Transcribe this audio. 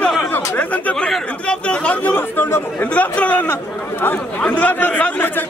ఎందుకు ఆపుతున్నారు సార్? ఎందుకు ఆపుతున్నారు అన్న? ఎందుకు ఆపుతున్నారు సార్?